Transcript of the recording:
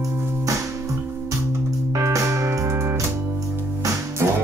(no speech)